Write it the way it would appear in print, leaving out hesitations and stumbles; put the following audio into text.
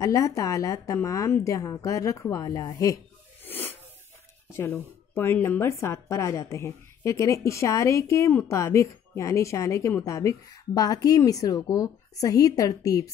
अल्लाह ताला तमाम जहां का रखवाला है। चलो पॉइंट नंबर 7 पर आ जाते हैं। क्या कह रहे हैं, इशारे के मुताबिक, यानी इशारे के मुताबिक बाकी मिसरों को सही तरतीब।